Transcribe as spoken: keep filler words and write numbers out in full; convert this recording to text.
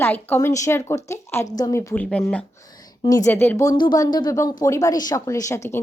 Like, comment, share করতে একদমই ভুলবেন না। নিজেদের বন্ধু বান্ধব এবং পরিবারের সকলের সাথে কিন্তু।